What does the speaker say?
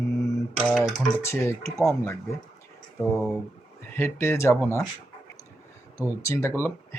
ঘন্টা চেয়ে একটু কম লাগবে। তো হেঁটে যাব না, তো চিন্তা করলাম।